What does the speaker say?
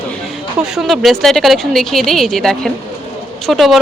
খুব সুন্দর ব্রেসলেটের কালেকশন দেখিয়ে দিই। এই যে দেখেন, ছোট বড়।